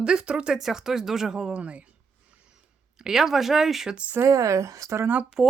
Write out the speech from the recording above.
Туди втрутиться хтось дуже головний. Я вважаю, що це сторона.